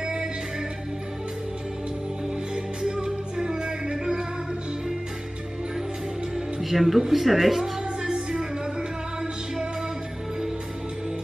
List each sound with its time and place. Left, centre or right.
0.0 s music: right
2.5 s music: centre
6.3 s music: centre
7.1 s speech: centre